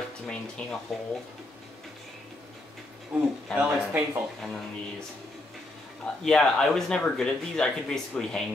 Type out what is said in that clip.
To maintain a hold. Ooh, that looks painful. And then these. Yeah, I was never good at these. I could basically hang